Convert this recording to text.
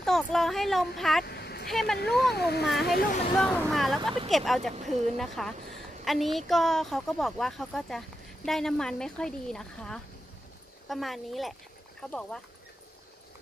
ตกรอให้ลมพัด ให้มันร่วงลงมาให้ลูกมันร่วงลงมา แล้วก็ไปเก็บเอาจากพื้นนะคะ อันนี้ก็เขาก็บอกว่าเขาก็จะได้น้ำมันไม่ค่อยดีนะคะ ประมาณนี้แหละ เขาบอกว่า